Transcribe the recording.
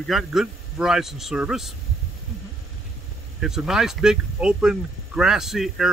We got good Verizon service. It's a nice big open grassy area.